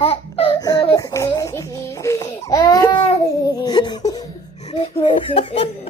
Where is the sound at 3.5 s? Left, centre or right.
Centre.